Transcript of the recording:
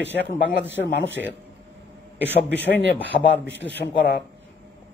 এখন বাংলাদেশের মানুষের এসব বিষয় নিয়ে ভাবার, বিশ্লেষণ করার।